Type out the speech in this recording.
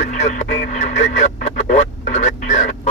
Just need to pick up the west end of 8.